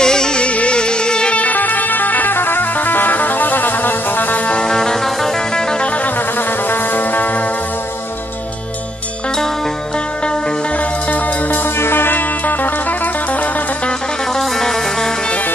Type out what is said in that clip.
(no speech)